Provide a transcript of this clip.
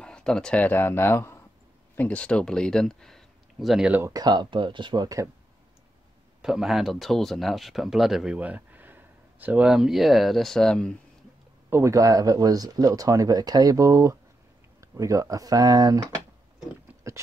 Done a tear down now. Finger's still bleeding. It was only a little cut, but just where I kept putting my hand on tools and that, just putting blood everywhere. So yeah, this all we got out of it was a little tiny bit of cable. We got a fan, a